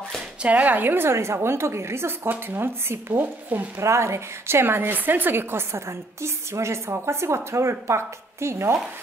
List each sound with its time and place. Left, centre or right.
0.4 s a woman's voice: right
2.2 s speech: right
3.8 s a woman's voice: right